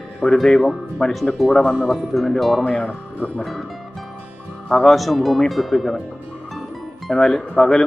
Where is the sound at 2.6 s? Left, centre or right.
Left.